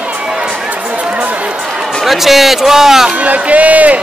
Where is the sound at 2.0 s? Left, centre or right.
Centre.